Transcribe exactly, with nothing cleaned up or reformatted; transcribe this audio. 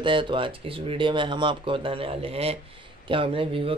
है। तो आज की इस वीडियो में हम आपको बताने वाले हैं कि आप अपने वीवो।